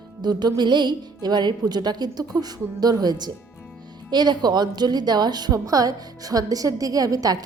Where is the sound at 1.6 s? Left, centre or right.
Right.